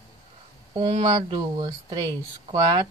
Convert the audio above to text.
Uma, duas, três, quatro.